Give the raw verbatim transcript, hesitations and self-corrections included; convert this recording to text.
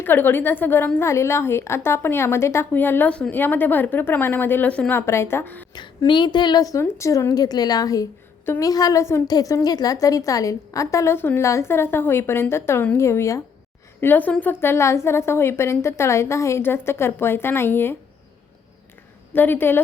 कडकडीत असं गरम झालेलं आहे. आता आपण यामध्ये टाकूया लसूण. यामध्ये भरपूर प्रमाणामध्ये लसूण वापरायचा. मी इथे लसूण चिरून घेतलेला आहे. तुम्ही हा लसूण ठेचून घेतला तरी चालेल. आता लसूण लालसर असा होईपर्यंत तळून घेऊया. लसूण फक्त लालसर असा होईपर्यंत तळायचा आहे, जास्त करपवायचा नाहीये. तर इथे.